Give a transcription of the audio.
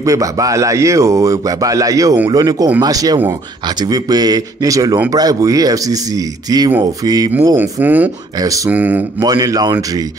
Pé bàbá aláyé òun ló ní kóun má ṣẹ̀wọ̀n, àti wípé níṣẹ́ lòun bribe EFCC tí wọn ò fi mú òun fún ẹ̀sùn money laundry.